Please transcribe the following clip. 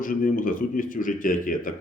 Йому за сутністю життя, яке.